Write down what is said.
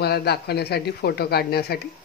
मला दाखवण्यासाठी, फोटो काढण्यासाठी.